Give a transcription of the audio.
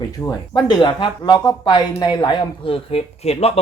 ไปช่วยบ้านเดือครับ เราก็ไปในหลายอำเภอเขตรอบ